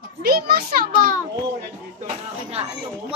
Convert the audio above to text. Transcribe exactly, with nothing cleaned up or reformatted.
Di masa ba? Tagalog.